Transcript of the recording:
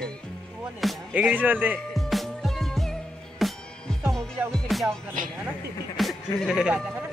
वो ले रहे हैं। इंग्लिश बोलते। गुस्सा हो भी जाओगे फिर क्या कर लोगे, है ना? बात है ना?